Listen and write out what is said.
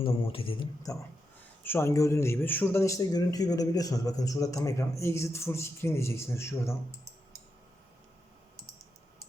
Da mute edelim. Tamam. Şu an gördüğünüz gibi şuradan işte görüntüyü bölebiliyorsunuz. Bakın şurada tam ekran. Exit full screen diyeceksiniz şuradan.